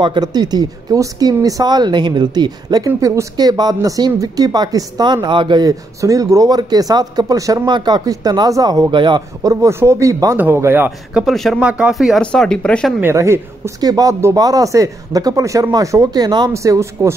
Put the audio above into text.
करती थी कि उसकी मिसाल नहीं मिलती। लेकिन फिर उसके बाद नसीम विक्की पाकिस्तान आ गए। सुनील ग्रोवर के साथ कपिल शर्मा का कुछ तनाज़ा हो गया और वो शो भी बंद हो गया। कपिल शर्मा काफ़ी अरसा डिप्रेशन में रहे। उसके बाद दोबारा से the Kapil Sharma show के नाम से उसको।